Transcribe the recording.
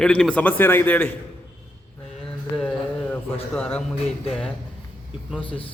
ಹೇಳಿ, ನಿಮ್ಮ ಸಮಸ್ಯೆ ಏನಾಗಿದೆ ಹೇಳಿ. ಏನಂದರೆ, ಫಸ್ಟು ಆರಾಮಾಗೇ ಇದ್ದೆ. ಹಿಪ್ನೋಸಿಸ್.